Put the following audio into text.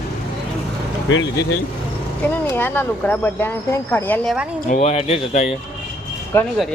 ફેર લીધી થેલી? પેલું નેહાના લુગડા બદલાના, પેલી ઘડિયાળ લેવાની. હોવા, એટલે જતા એ. કની ઘડી?